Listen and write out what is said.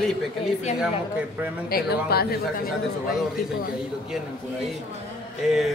Felipe, digamos que probablemente lo van a utilizar quizás de sobador, dicen que ahí lo tienen por ahí.